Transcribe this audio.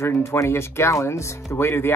120-ish gallons, the weight of the